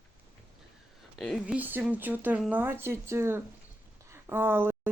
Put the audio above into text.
8-14, але.